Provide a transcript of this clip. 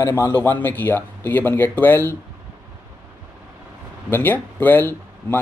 मैंने मान लो 1 में किया तो ये बन गया 12, बन गया 12।